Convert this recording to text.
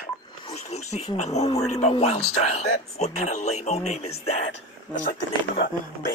Who's Lucy? I'm more worried about Wyldstyle. What kind of lame-o name is that? That's like the name of a